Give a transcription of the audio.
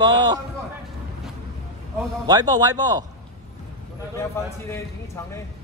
Ball. White ball, white ball. 不要放弃嘞，赢一场嘞。